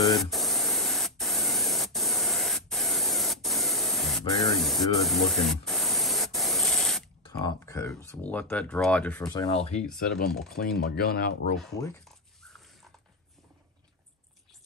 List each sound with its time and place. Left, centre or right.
0.1 s spray: centre
7.2 s speech: centre
9.4 s speech: left
9.9 s speech: left
12.0 s a sound: centre